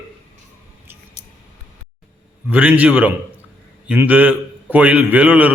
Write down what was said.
விரிஞ்சிபுரம் இந்த கோயில் வேலூர்.